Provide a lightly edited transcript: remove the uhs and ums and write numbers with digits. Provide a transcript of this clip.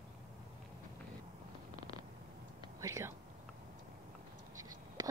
Where'd he go?